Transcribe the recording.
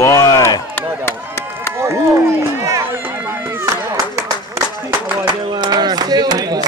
Boy. No, don't. Boy, Diller.